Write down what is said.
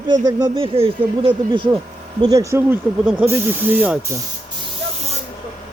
Капець, як надихаєшся, буде тобі що, буде як Шелудько, потім ходити і сміятися. Я знаю, що.